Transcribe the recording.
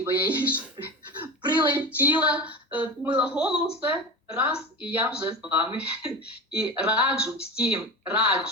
Бо я її прилетіла, помила голову, все, раз, і я вже з вами. І раджу всім, раджу.